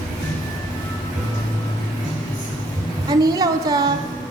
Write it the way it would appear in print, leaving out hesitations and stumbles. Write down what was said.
อันนี้เราจะ